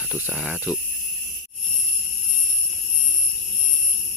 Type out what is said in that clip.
ธุ สาธุ